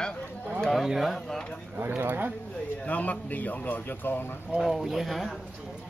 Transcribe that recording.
Rồi gì nữa? Rồi, được rồi. Nó mất đi dọn đồ cho con nó. Ồ vậy hả?